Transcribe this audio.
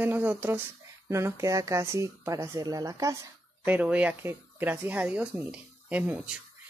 Nosotros no nos queda casi para hacerle a la casa, pero vea que gracias a Dios, mire, es mucho.